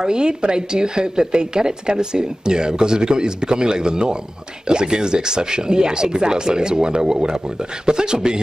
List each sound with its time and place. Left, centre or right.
0.0 s a woman's voice: right